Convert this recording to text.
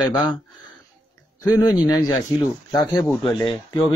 လိုက်ပါ။ဆွေးနွေးညှိနှိုင်းစရာရှိလို့လာခဲ့ဖို့အတွက်လည်းပြော။